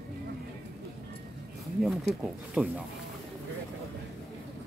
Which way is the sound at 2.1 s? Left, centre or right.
Centre.